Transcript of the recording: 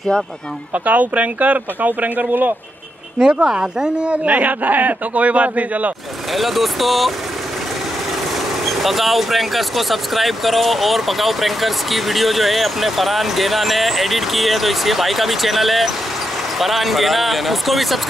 क्या पकाऊं? पकाऊ प्रैंकर, पकाऊ प्रैंकर बोलो। मेरे को आता ही नहीं है। नहीं आता है तो कोई बात नहीं, चलो। हेलो दोस्तों, पकाऊ प्रैंकर्स को सब्सक्राइब करो और पकाऊ प्रैंकर्स की वीडियो जो है अपने फरहान गेना ने एडिट की है, तो इसलिए भाई का भी चैनल है फरहान गेना, उसको भी सब्सक्राइब।